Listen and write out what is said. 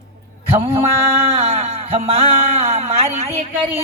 ખમ્મા ખમ્મા મારી દીકરી.